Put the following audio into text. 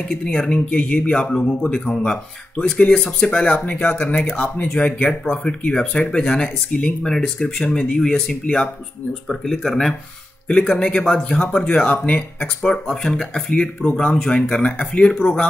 कितनी अर्निंग की है ये भी आप लोगों को दिखाऊंगा। तो इसके लिए सबसे पहले आपने क्या करना है कि आपने जो है गेट प्रॉफिट की वेबसाइट पे जाना है। इसकी लिंक मैंने डिस्क्रिप्शन में दी हुई है, सिंपली आप उस पर क्लिक करना है। क्लिक करने के बाद यहाँ पर जो है आपने एक्सपर्ट ऑप्शन का affiliate programme join करना है। Affiliate programme.